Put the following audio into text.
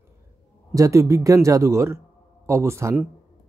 জাতীয় বিজ্ঞান জাদুঘর অবস্থান।